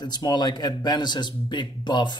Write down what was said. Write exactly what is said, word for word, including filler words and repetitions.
It's more like Ed Benes's big buff.